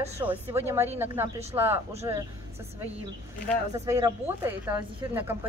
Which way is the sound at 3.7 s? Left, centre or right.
Centre.